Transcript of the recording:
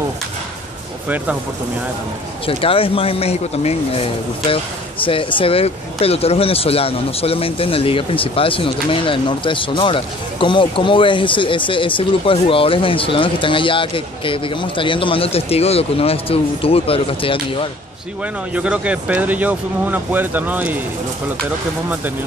Ofertas, oportunidades también. Sí, cada vez más en México también, Wilfredo, se ve peloteros venezolanos, no solamente en la liga principal, sino también en la del norte de Sonora. ¿Cómo ves ese grupo de jugadores venezolanos que están allá, que digamos estarían tomando el testigo de lo que una vez tú y Pedro Castellano llevaron? Sí, bueno, yo creo que Pedro y yo fuimos una puerta, ¿no? Y los peloteros que hemos mantenido.